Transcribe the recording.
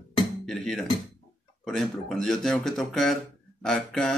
Ir girando. Por ejemplo, cuando yo tengo que tocar acá.